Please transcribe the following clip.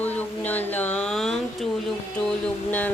Tulog na lang. Tulog, tulog na.